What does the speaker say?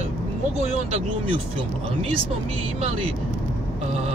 Mogao je on da glumi u filmu, ali nismo mi imali.